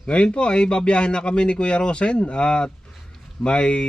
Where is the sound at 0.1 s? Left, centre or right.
Left.